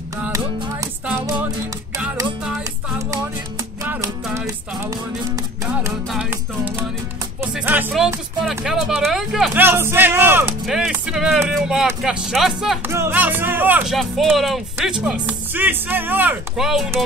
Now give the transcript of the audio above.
Garota Stallone, garota Stallone, garota Stallone, garota Stallone. Vocês estão prontos para aquela baranga? Não, senhor! Nem se beberem uma cachaça? Não, senhor! Já foram vítimas? Sim, senhor! Qual o nome?